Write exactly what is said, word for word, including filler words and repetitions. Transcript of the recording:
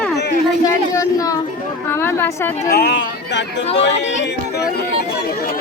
জন্য, আমার বাসার জন্য।